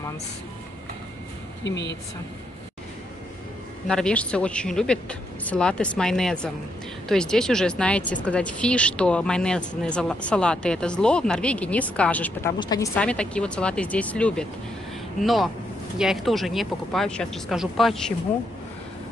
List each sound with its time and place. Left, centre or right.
1.6 s a woman's voice: left
3.8 s speech: centre